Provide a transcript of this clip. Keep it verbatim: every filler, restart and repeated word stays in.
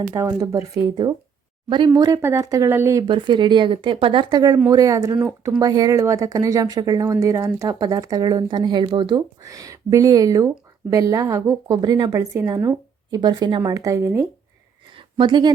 ಅಂತ ಒಂದು ಬರ್ಫಿ ಇದು. ಬರೀ ಮೂರೇ ಪದಾರ್ಥಗಳಲ್ಲಿ ಈ ಬರ್ಫಿ ರೆಡಿಯಾಗುತ್ತೆ. ಪದಾರ್ಥಗಳು ಮೂರೇ ಆದ್ರೂ ತುಂಬ ಹೇರಳವಾದ ಖನಿಜಾಂಶಗಳನ್ನ ಹೊಂದಿರೋ ಅಂಥ ಪದಾರ್ಥಗಳು ಅಂತಲೇ ಹೇಳ್ಬೋದು. ಬಿಳಿ ಎಳ್ಳು, ಬೆಲ್ಲ ಹಾಗೂ ಕೊಬ್ಬರಿನ ಬಳಸಿ ನಾನು ಈ ಬರ್ಫಿನ ಮಾಡ್ತಾಯಿದ್ದೀನಿ. ಮೊದಲಿಗೆ.